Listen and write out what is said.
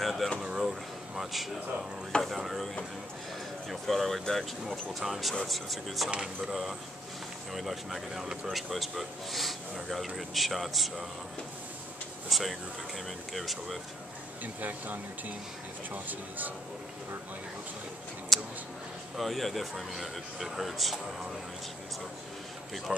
Had that on the road much, where we got down early and fought our way back multiple times, so that's a good sign. But we'd like to not get down in the first place, but guys were hitting shots. The second group that came in gave us a lift. Impact on your team if Chauncey is hurt like it looks like Achilles? Yeah, definitely. I mean, it hurts. He's a big part.